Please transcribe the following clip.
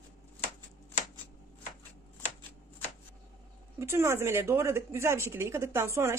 Bütün malzemeleri doğradık. Güzel bir şekilde yıkadıktan sonra